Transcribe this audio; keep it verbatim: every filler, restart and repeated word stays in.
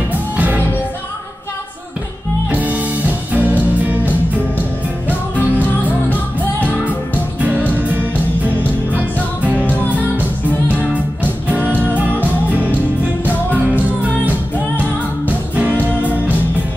Baby, I got to remember for you. Throw my hat on a bed for you. I jump in front of a train for you. You know I'd do anything for you.